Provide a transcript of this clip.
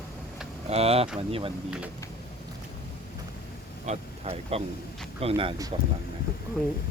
วันนี้วันดี ออดถ่ายกล้องกล้องหน้าหรือกล้องหลังนะ กล้อง